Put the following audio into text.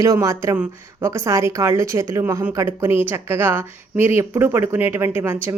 మాత్రం ఒకసారి కాళ్ళు చేతులు మొహం కడుక్కుని చక్కగా మీరు ఎప్పుడూ పడుకునేటువంటి మంచం.